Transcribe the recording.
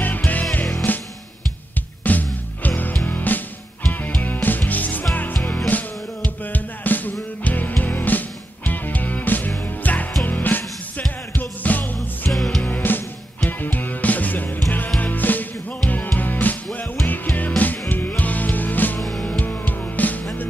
Me. She smiled, so I got up and asked for her name. That don't matter, she said, 'cause it's all the same. I said, can I take you home where we can be alone? And the